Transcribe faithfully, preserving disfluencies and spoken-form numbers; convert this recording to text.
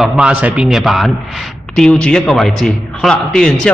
Mass 喺邊嘅板，吊住一個位置。好啦，吊完之後。